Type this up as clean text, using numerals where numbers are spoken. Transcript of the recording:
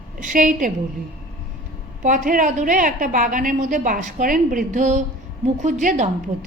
সেইটে বলি। পথের অদূরে একটা বাগানের মধ্যে বাস করেন বৃদ্ধ মুখুজ্জে দম্পতি।